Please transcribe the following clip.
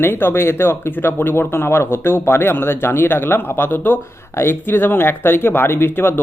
নেই, তবে এতেও কিছুটা পরিবর্তন আবার হতেও পারে, আপনাদের জানিয়ে রাখলাম। আপাতত 31 এবং 1 তারিখে ভারী বৃষ্টিপাত।